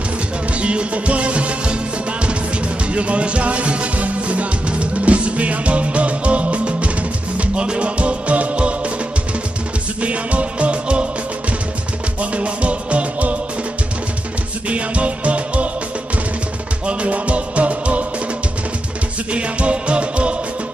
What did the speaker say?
E o povão se balança, e o Valejai se balança. Se tem amor, oh, oh, oh meu amor, oh, oh. Se tem amor, oh, oh, oh meu amor, oh, oh. Se tem amor, oh, oh, oh meu amor, oh, oh. Se tem amor, oh, oh.